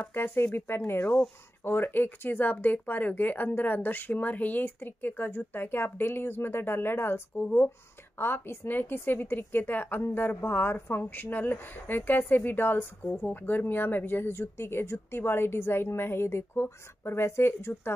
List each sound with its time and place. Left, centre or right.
0.1 s speech: left
0.9 s speech: left
1.6 s speech: left
8.2 s speech: left